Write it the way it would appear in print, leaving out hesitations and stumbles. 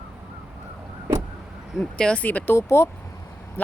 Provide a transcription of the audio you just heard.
เจอสี่ประตูปุ๊บ